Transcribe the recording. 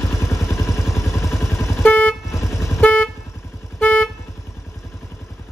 (no speech)